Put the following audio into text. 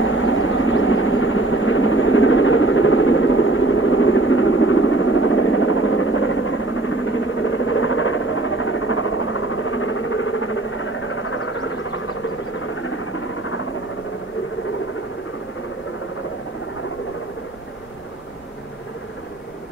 (no speech)